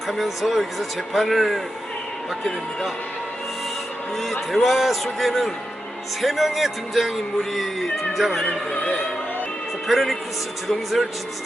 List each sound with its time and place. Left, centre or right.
0.1 s a man's voice: centre
4.2 s a man's voice: centre
8.4 s speech: left
9.8 s a man's voice: centre